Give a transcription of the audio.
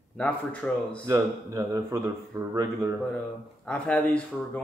Not for trails. Yeah, they're for regular. But I've had these for going.